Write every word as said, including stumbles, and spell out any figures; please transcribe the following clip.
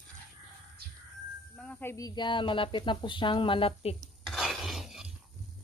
Mga kaibigan, malapit na po siyang malatik.